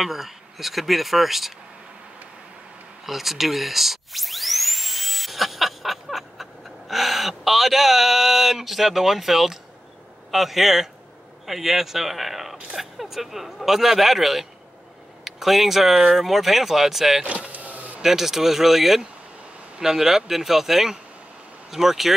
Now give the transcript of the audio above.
Remember, this could be the first. Let's do this. All done! Just had the one filled up here, I guess. Wasn't that bad, really. Cleanings are more painful, I'd say. Dentist was really good. Numbed it up, didn't feel a thing. Was more curious.